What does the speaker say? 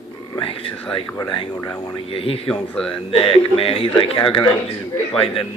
Max is like, what angle do I want to get? He's going for the neck, man. He's like, how can I just bite the